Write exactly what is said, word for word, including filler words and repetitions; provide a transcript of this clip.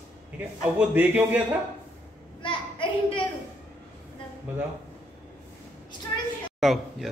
ठीक है, अब वो दे क्यों गया था? मैं हिंट दे दूं? बताओ। स्टोरी। बताओ।